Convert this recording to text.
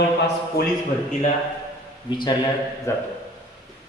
जवळपास पोलीस भरतीला विचारला जातो.